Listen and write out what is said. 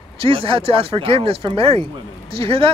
Jesus had to ask forgiveness from Mary. Did you hear that?